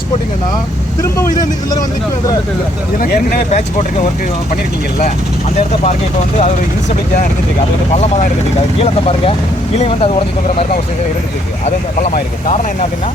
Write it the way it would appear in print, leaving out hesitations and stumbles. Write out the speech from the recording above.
போட்டிங்கன்னா திரும்பவும் இதே இதில் வந்து நிற்கும். ஏற்கனவே பேட்ச் போட்டிருக்க ஒர்க் பண்ணியிருக்கீங்கல்ல, அந்த இடத்த பாருங்க. இப்போ வந்து அது ஒரு இன்ஸ்டபிலிட்டியாக தான் இருந்துட்டு இருக்கு. அது வந்து பள்ளமாக தான் இருந்துட்டு இருக்கு. அது கீழே பாருங்க, கீழே வந்து அது உடஞ்சி தொங்குற மாதிரி தான் ஒரு சைடு இருந்துட்டு இருக்கு. அது வந்து பள்ளமாக இருக்குது. காரணம் என்ன அப்படின்னா